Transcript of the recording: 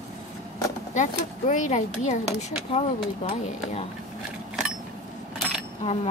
That's a great idea. We should probably buy it, yeah. Our